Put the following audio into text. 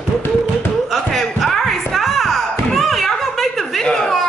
Okay, all right, stop. Come on, you all going to make the video.